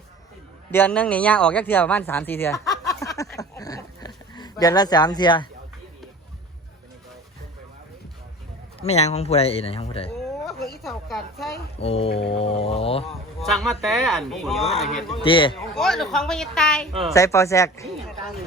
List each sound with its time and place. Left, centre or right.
0.7 s speech: centre
3.1 s a sound: centre
8.8 s speech: left
10.1 s a sound: centre
11.8 s speech: centre
13.4 s speech: centre
15.1 s speech: centre
15.5 s speech: centre